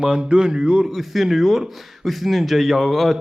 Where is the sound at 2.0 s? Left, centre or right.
Centre.